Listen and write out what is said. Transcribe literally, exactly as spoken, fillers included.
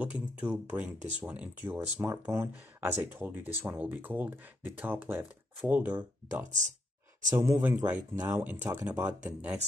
Looking to bring this one into your smartphone, as I told you, this one will be called the top left folder dots. So moving right now and talking about the next